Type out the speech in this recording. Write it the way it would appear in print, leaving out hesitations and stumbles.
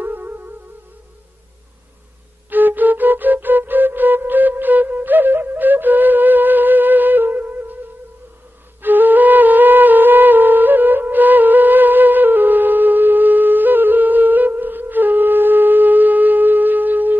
(no speech)